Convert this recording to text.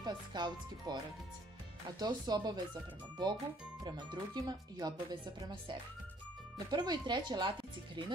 Skautske porodice, a to su obaveza prema Bogu, prema drugima i obaveza prema sebi. Na prvoj i trećoj latici krina.